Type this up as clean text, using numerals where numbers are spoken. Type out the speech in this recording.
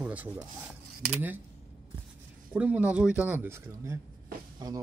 そうだそうだ。でね、これも謎板なんですけどね。